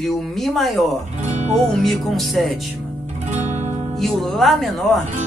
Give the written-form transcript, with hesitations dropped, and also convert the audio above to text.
O Mi maior ou o Mi com sétima e o Lá menor.